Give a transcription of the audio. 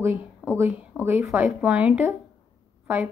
गई, हो गई, हो गई 5.5।